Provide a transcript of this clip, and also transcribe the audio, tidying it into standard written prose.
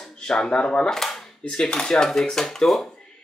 शानदार वाला। इसके पीछे आप देख सकते हो।